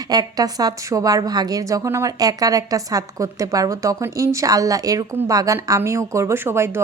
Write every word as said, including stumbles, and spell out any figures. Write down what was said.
একটা ছাদ সবার ভাগের, যখন আমার একার একটা ছাদ করতে পারবো তখন ইনশাআল্লাহ এরকম বাগান আমিও করব। সবাই দোয়া।